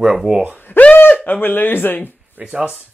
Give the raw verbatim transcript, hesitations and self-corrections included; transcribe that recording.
We're at war. And we're losing. It's us.